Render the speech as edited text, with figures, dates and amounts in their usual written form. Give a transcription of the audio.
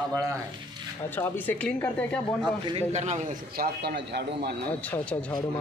बड़ा है। अच्छा, आप इसे क्लीन करते हैं क्या बोन को? क्लीन करना, साफ करना, झाड़ू मारना। अच्छा, झाड़ू।